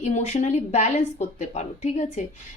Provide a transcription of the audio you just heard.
Emotionally balance করতে পারো, ঠিক আছে?